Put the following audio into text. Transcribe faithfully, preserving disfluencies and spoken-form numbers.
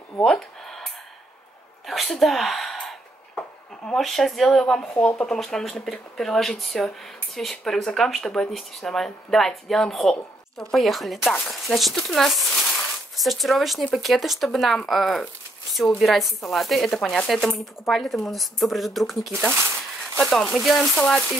Вот. Так что да. Может, сейчас сделаю вам haul, потому что нам нужно переложить все вещи по рюкзакам, чтобы отнести все нормально. Давайте, делаем haul. Поехали. Так, значит, тут у нас сортировочные пакеты, чтобы нам э, все убирать, все салаты. Это понятно, это мы не покупали, это у нас добрый друг Никита. Потом мы делаем салат.